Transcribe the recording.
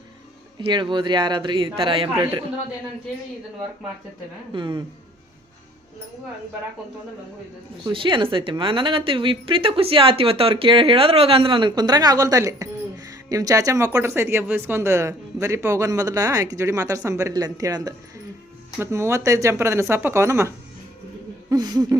ಹೇಳ್ಬೋದ್ರಿ ಯಾರಾದರೂ ಈ ಥರ ಎಂಬ್ರಾಯ್ಡ್ರಿ. ಕುಂದ್ರೋದೇನಂತೇಳಿ ಇದನ್ನ ವರ್ಕ್ ಮಾಡ್ತಿರ್ತೇವೆ. ನಮಗೂ ಹಂಗ್ ಬರಾಕ್ ಕುಂತು ಅಂದ್ರೆ ನಮಗೂ ಇದು ಖುಷಿ ಅನಿಸ್ತೈತಿಮ್ಮ. ನನಗಂತೂ ವಿಪರೀತ ಖುಷಿ ಆತು ಇವತ್ತು ಅವ್ರು ಕೇಳಿ ಹೇಳೋದ್ರೊಳಗೆ. ಅಂದ್ರೆ ನನಗೆ ಕುಂದ್ರಂಗ ಆಗೋಲ್ತಲ್ಲಿ. ನಿಮ್ಮ ಚಾಚಾ ಮಕ್ಕೊಂಡ್ರ ಸಹಿತ ಎಬ್ಬಿಸ್ಕೊಂಡು ಬರ್ರಿಪ್ಪ ಹೋಗೋನ್ ಮೊದಲ ಆಕಿ ಜೋಡಿ ಮಾತಾಡ್ಸಂಬರ್ರಿಲ್ಲ ಅಂತ ಹೇಳಂದ. ಮತ್ತು 35 ಜಂಪರ್ ಅದನ್ನ ಸಪ್ಪಕವನಮ್ಮ.